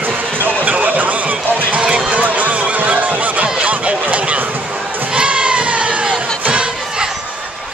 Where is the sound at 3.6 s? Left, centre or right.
Right.